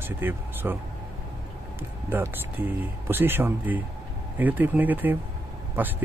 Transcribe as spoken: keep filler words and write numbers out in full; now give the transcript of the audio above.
Positive. So that's the position, the negative, negative, positive.